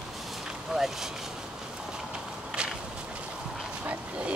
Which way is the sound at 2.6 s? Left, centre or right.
Centre.